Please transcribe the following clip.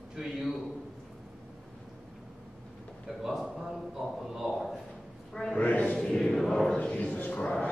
To you. The Gospel of the Lord. Praise to you, Lord Jesus Christ.